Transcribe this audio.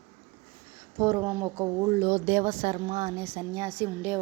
పూర్వం ఒక ఊళ్ళో దేవశర్మ అనే సన్యాసి ఉండేవాడు.